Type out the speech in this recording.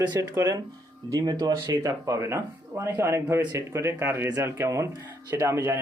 Set করেন, ডিমে তো আর সেই তাপ পাবে না। অনেকে অনেকভাবে সেট করে, কার রেজাল্ট কেমন সেটা আমি জানি।